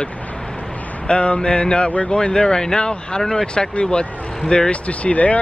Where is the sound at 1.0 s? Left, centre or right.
Left.